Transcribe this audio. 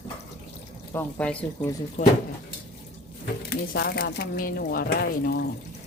ป้องไปสุขูสุคนค่ะ มีสาวตาทำเมนูอะไรเนาะ